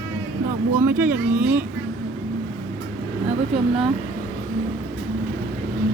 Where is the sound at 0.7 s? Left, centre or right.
Centre.